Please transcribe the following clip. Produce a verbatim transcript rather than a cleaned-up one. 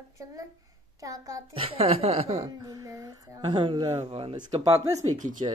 Ճակատի բան լինես։ Լավ, անես։ Կպատմես մի քիչ։